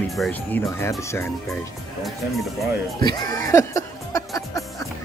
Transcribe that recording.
Version. He don't have the shiny version. Don't tell me to buy it.